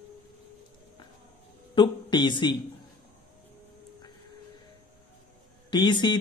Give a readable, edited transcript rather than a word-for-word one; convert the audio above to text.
Took TC. TC.